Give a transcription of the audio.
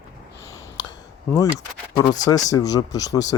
Ну і в процесі вже прийшлося.